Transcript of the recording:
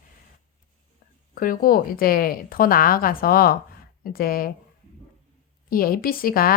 그리고 이제 더 나아가서 이제 이 ABC가